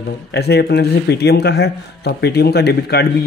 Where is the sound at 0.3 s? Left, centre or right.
Left.